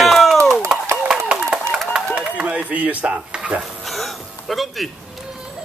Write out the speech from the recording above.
Blijft u maar even hier staan. Ja. Daar komt hij.